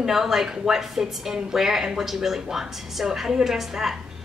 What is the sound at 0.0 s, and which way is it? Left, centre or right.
A woman's voice, centre.